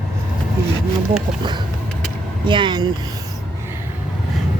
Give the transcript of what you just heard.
Yan, mga buhok. Yan.